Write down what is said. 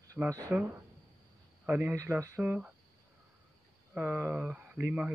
Selasa. Hari ni hari Selasa, 5 hari.